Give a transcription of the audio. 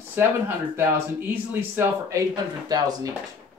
700,000, easily sell for 800,000 each.